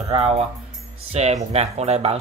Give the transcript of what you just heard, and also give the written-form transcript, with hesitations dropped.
Crown C1000, con này bản.